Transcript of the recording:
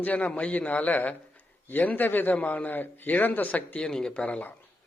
அஞ்சன மையினால எந்த விதமான இழந்த சக்தியை நீங்க பெறலாம்.